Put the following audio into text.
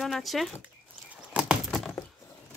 আছে।